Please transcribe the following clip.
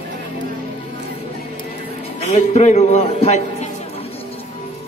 Dang leit trei ruh nga thait.